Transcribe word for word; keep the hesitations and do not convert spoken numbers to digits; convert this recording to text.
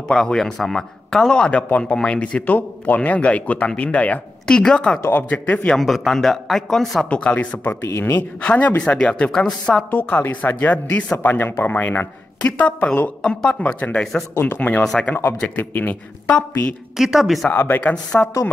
Perahu yang sama. Kalau ada pawn pemain di situ, pawnnya nggak ikutan pindah ya. Tiga kartu objektif yang bertanda ikon satu kali seperti ini hanya bisa diaktifkan satu kali saja di sepanjang permainan. Kita perlu empat merchandises untuk menyelesaikan objektif ini. Tapi kita bisa abaikan satu.